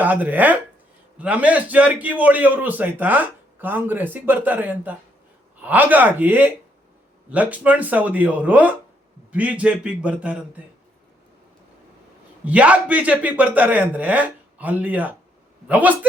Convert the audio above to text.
ಆದರೆ ರಮೇಶ್ ಜಾರಕಿಹೊಳಿ ಅವರು ಸಹಿತ ಕಾಂಗ್ರೆಸ್ಸಿಗೆ ಬರ್ತಾರೆ ಅಂತ. ಹಾಗಾಗಿ ಲಕ್ಷ್ಮಣ್ ಸವದಿ ಅವರು ಬಿಜೆಪಿಗೆ ಬರ್ತಾರಂತೆ. ಯಾಕೆ ಬಿಜೆಪಿಗೆ ಬರ್ತಾರೆ ಅಂದ್ರೆ ಅಲ್ಲಿಯ ವ್ಯವಸ್ಥೆ.